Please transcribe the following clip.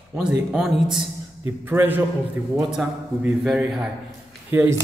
Once they on it, the pressure of the water will be very high. Here is